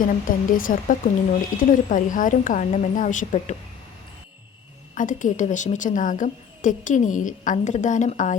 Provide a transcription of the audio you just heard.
ജനം തന്റെ സർപ്പക്കുഞ്ഞിനോട് ഇതിനൊരു പരിഹാരം കാണണമെന്ന് ആവശ്യപ്പെട്ടു. അത് കേട്ട് വിഷമിച്ച നാഗം തെക്കിനിയിൽ അന്തർധാനം ആയി.